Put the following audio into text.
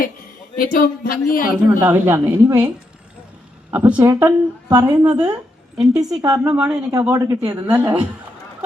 ഏറ്റവും ഭംഗിയായി പറഞ്ഞുണ്ടാവില്ല എന്ന്. എനിവേ, അപ്പൊ ചേട്ടൻ പറയുന്നത് NTC കാരണമാണ് എനിക്ക് അവാർഡ് കിട്ടിയത് എന്നല്ലേ?